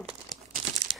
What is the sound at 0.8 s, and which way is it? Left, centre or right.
Crumpling, right.